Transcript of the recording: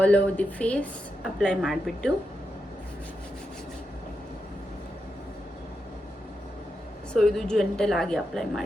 All over the face apply ಮಾಡಿಬಿಟ್ಟು, so ಇದು gentle ಆಗಿ ಅಪ್ಲೈ ಮಾಡಿ.